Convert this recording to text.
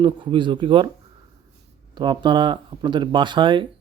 খুবই ঝুঁকিকর। তো আপনারা আপনাদের বাসায়।